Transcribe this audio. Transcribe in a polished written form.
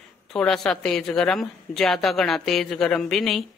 थोड़ा सा तेज गरम, ज्यादा घना तेज गरम भी नहीं।